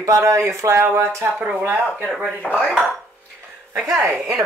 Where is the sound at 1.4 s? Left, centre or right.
Right.